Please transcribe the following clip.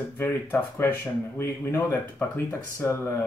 A very tough question. We know that paclitaxel